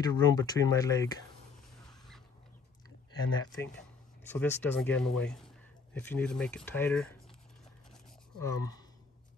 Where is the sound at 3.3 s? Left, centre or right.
Centre.